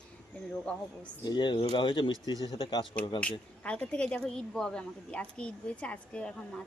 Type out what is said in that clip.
আমি রোগা হবো। এই যে রোগা হয়েছে, মিস্ত্রির সাথে কাজ করো কালকে। কালকে থেকে দেখো ইট ববে আমাকে দিয়ে। আজকে ইট বইছে, আজকে এখন মাছ।